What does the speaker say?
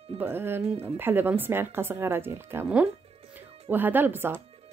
بحال دابا نص معلقه صغيرة ديال الكمون، وهذا البزار.